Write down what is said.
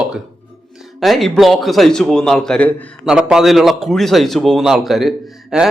ഈ ബ്ലോക്ക് സഹിച്ചു പോകുന്ന ആൾക്കാർ, നടപ്പാതയിലുള്ള കുഴി സഹിച്ചു പോകുന്ന ആൾക്കാർ,